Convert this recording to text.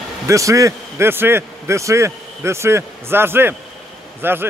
Дыши, дыши, дыши, дыши. Зажим. Зажим.